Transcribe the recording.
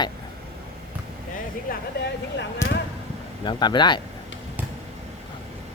แดงทิ้งหลังนะแดงทิ้งหลังนะ ยังตัดไม่ได้